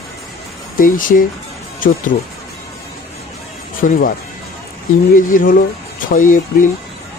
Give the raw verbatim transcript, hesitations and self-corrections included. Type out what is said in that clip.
তেইশে চৈত্র শনিবার, ইংরেজির হলো ছয়ই এপ্রিল।